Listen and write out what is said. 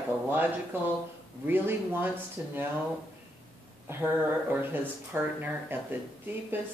Psychological, really wants to know her or his partner at the deepest.